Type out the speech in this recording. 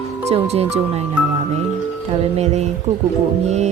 ကြုံချင်ကြုံနိုင်တာပါပဲ။ဒါပေမဲ့လည်းကိုယ့်ကိုယ်ကိုအမြဲ